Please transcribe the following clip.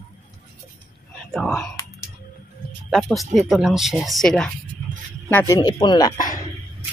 Ito. Tapos dito lang sila natin ipunla.